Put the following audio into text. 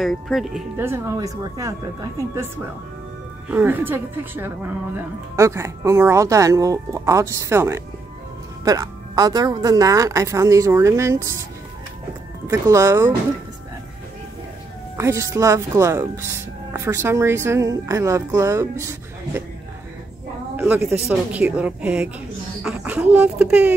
Very pretty. It doesn't always work out, but I think this will. You All right. can take a picture of it when I'm all done. Okay, when we're all done, I'll just film it. But other than that, I found these ornaments. The globe. Take this back. I just love globes. For some reason, I love globes. Look at this little cute little pig. I love the pig.